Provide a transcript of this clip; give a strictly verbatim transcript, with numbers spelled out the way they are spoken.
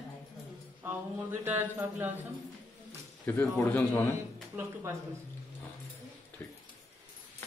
ଆଉ ମୋର ଦୁଇଟା ଛୁଆ ପିଲା ଅଛନ୍। କେତେ ପଢୁଛନ୍ ସେମାନେ? Plus two pass କରିଛି। ଠିକ୍।